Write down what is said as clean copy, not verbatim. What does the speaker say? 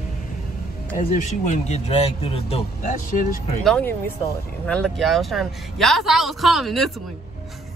As if she wouldn't get dragged through the door. That shit is crazy. Don't get me started. Now look, y'all, I was trying to, y'all saw I was calming this one.